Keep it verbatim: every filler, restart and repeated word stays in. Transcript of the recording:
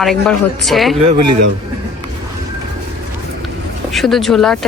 আরেকবার হচ্ছে। বলি দাও। শুধু ঝোলাটা।